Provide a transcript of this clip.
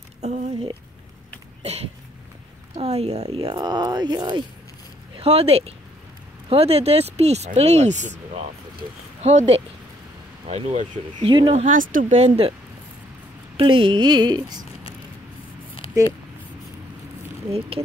Ay, ay, ay, ay, ay. Hold it. Hold it this piece, please. Hold it. I knew I should have. You know has to bend it. Please. They can.